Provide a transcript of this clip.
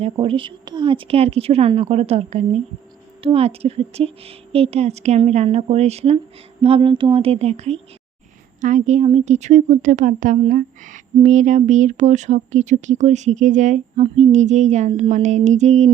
করেছো, তো আজকে আর কিছু রান্না করার দরকার নেই। তো আজকে হচ্ছে এটা আজকে আমি রান্না করেছিলাম, ভাবলাম তোমাদের দেখাই। আগে আমি কিছুই করতে পারতাম না। মেয়েরা বিয়ের পর সব কিছু কী করে শিখে যায় আমি নিজেই মানে নিজেই।